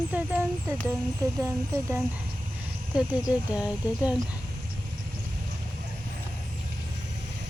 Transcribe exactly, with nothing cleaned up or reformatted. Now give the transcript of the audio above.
Tadan, tadan, tadan, tadan. Tadadadadadan.